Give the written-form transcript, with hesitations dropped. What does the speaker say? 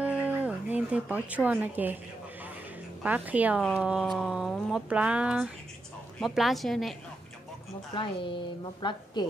Nên thì bảo chua nó chị bác khi mó pla chưa nè, mó pla kể.